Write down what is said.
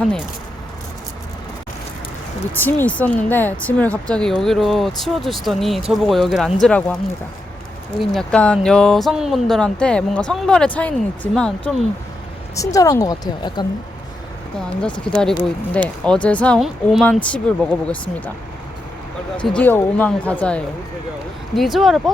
하네요. 여기 짐이 있었는데 짐을 갑자기 여기로 치워주시더니 저보고 여기를 앉으라고 합니다. 여긴 약간 여성분들한테 뭔가 성별의 차이는 있지만 좀 친절한 것 같아요. 약간 일단 앉아서 기다리고 있는데 어제 사온 오만 칩을 먹어보겠습니다. 드디어 오만 과자예요. 니즈와를.